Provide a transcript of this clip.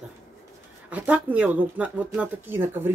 А так мне вот на такие, на ковры.